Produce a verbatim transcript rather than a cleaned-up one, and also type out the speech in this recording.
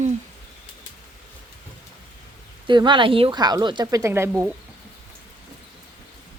ตื่นมาและหิวข้าวโลดจักเป็นจังไดบุ